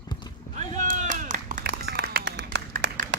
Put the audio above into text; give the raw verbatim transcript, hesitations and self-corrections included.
나이스!